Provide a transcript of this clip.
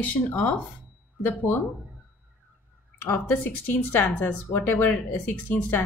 Of the poem of the 16 stanzas, whatever 16 stanzas.